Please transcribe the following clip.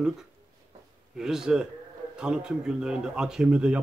Rize tanıtım günlerinde AKM'de.